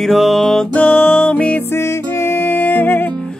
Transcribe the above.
色の水。